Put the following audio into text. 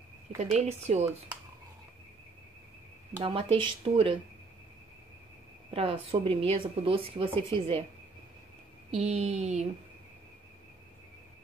Fica delicioso. Dá uma textura pra sobremesa, pro doce que você fizer. E